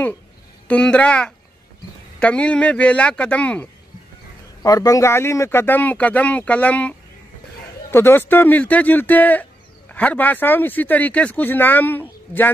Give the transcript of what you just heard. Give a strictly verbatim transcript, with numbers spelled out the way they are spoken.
Tundra, Tamil में वेला कदम और बंगाली में कदम, कदम, कलम। तो दोस्तों मिलते जुलते हर भाषाओं में इसी तरीके से कुछ नाम जान।